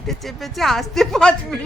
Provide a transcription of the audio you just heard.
চেপেছে, আসতে 5 মিনিট।